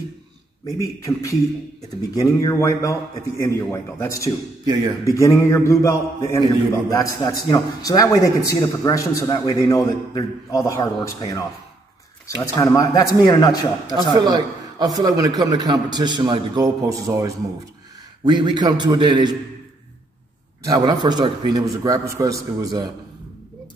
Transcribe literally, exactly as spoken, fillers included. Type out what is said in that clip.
Maybe compete at the beginning of your white belt, at the end of your white belt. That's two. Yeah, yeah. Beginning of your blue belt, the end of your blue belt. That's, that's, you know, so that way they can see the progression, so that way they know that they're, all the hard work's paying off. So that's kind of my, that's me in a nutshell. That's I feel like, I feel like when it comes to competition, like the goalpost is always moved. We, we come to a day and age. Ty, when I first started competing, it was a Grappler's Quest. It was a